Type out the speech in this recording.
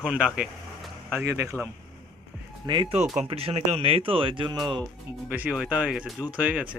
এখন ডাকে, আজকে দেখলাম নেই তো কম্পিটিশনে কেউ নেই তো, এর জন্য বেশি ওইটা হয়ে গেছে, জুত হয়ে গেছে।